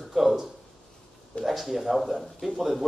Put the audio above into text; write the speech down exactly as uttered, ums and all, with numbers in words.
Code that actually have helped them. People that